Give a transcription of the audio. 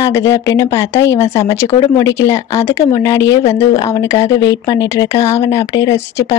ஆகுது அப்படின்னு பார்த்தா இவன் சமைச்சு கூட முடிக்கல. அதுக்கு முன்னாடியே வந்து அவனுக்காக வெயிட் பண்ணிட்டு இருக்கா. அவனை அப்படியே ரசிச்சு.